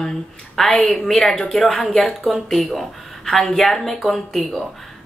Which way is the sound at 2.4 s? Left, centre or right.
Centre.